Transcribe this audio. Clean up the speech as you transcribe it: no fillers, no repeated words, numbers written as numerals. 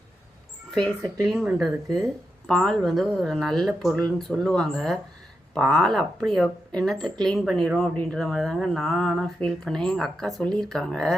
ஃபேஸை க்ளீன் பண்ணுறதுக்கு பால் வந்து ஒரு நல்ல பொருள்னு சொல்லுவாங்க. பால் அப்படி என்னத்தை க்ளீன் பண்ணிடும் அப்படின்ற மாதிரி தாங்க நான் ஆனால் ஃபீல் பண்ணேன். எங்கள் அக்கா சொல்லியிருக்காங்க.